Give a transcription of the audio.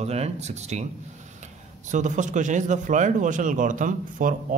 2016. So the first question is the Floyd-Warshall algorithm for